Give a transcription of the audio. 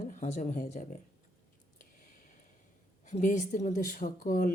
হজম হয়ে যাবে। বেহেশতের মধ্যে সকল।